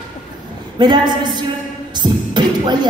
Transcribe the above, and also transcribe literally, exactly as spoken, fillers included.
Mesdames et messieurs, c'est pitoyable.